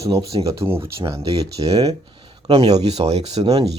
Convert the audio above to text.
없으니까 등호 붙이면 안 되겠지. 그럼 여기서 x는